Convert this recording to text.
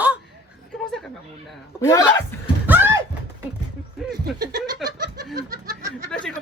Kamusta ka nga muna? Uy, halas! Beshi.